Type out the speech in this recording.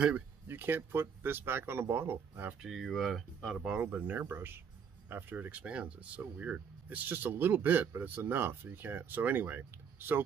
You can't put this back on a bottle after you, not a bottle, but an airbrush, after it expands. It's so weird. It's just a little bit, but it's enough. You can't. So anyway, so.